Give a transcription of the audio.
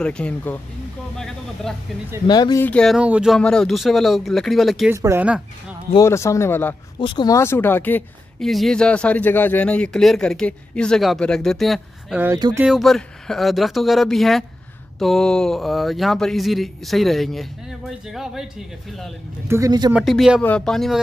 रखें इनको। इनको मैं कहता हूँ दरख्त के नीचे। मैं भी यही कह रहा हूँ, वो जो हमारा दूसरे वाला लकड़ी वाला केज पड़ा है ना, वो वाला सामने वाला, उसको वहाँ से उठा के ये सारी जगह जो है ना ये क्लियर करके इस जगह पर रख देते हैं, क्योंकि ऊपर दरख्त वगैरह भी हैं तो यहाँ पर इजी सही रहेंगे। नहीं, वही जगह वही ठीक है फिलहाल इनके, क्योंकि नीचे मट्टी भी है, पानी वगैरह।